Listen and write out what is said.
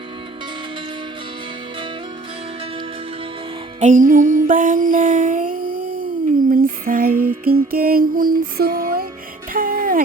ไอ้หนุ่มบางไหน มันใส่กางเกงหุ่นสวย ถ้า